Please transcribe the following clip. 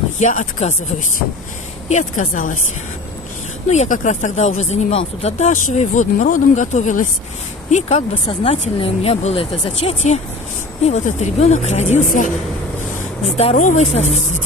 Я отказываюсь. И отказалась. Ну, я как раз тогда уже занималась у Дадашевой, водным родом готовилась. И как бы сознательно у меня было это зачатие. И вот этот ребенок родился здоровый, с